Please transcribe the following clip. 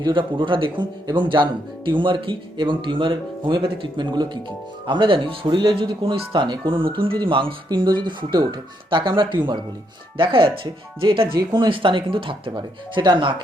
ভিডিওটা পুরোটা দেখুন এবং জানুন টিউমার কী এবং টিউমারের হোমিওপ্যাথিক ট্রিটমেন্টগুলো কী কী। আমরা জানি শরীরের যদি কোনো স্থানে কোনো নতুন যদি মাংসপিণ্ড যদি ফুটে ওঠে তাকে আমরা টিউমার বলি। দেখা যাচ্ছে যে এটা যে কোনো স্থানে কিন্তু থাকতে পারে, সেটা নাকে।